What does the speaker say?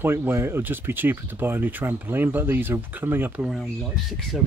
Point where it'll just be cheaper to buy a new trampoline, but these are coming up around like 600-700.